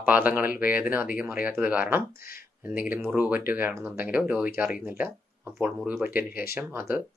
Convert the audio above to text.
പാദങ്ങളിൽ വേദന അധികം അറിയാത്തത് കാരണം എന്തെങ്കിലും മുറിവ് പറ്റുകയാണെന്നുണ്ടെങ്കിലോ രോഗിക്ക് അറിയുന്നില്ല. അപ്പോൾ മുറിവ് പറ്റിയതിന് ശേഷം അത്